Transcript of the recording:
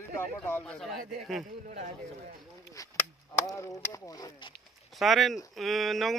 डाल दे। हाँ, रोड पे पहुंचे हैं। सारे।